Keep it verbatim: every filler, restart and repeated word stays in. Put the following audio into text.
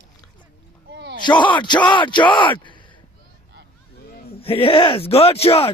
Shot, shot, shot. Yes, good shot.